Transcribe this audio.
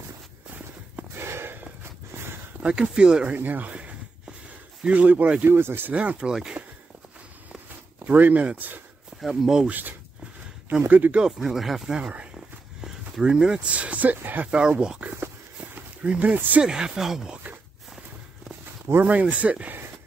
I can feel it right now. Usually what I do is I sit down for like 3 minutes at most. And I'm good to go for another half an hour. 3 minutes, sit, half hour walk. 3 minutes, sit, half hour walk. Where am I going to sit?